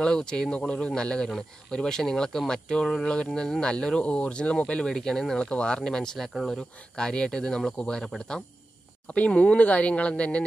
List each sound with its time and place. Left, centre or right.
0.0 s speech: centre
7.0 s speech: centre